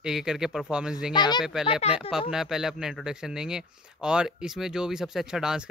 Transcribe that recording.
एक एक करके परफॉर्मेंस देंगे यहाँ पे। पहले अपना इंट्रोडक्शन देंगे और इसमें जो भी सबसे अच्छा डांस।